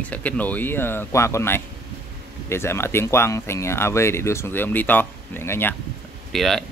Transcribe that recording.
Sẽ kết nối qua con này để giải mã tiếng quang thành AV để đưa xuống dưới âm ly to để nghe nhạc. Thì đấy.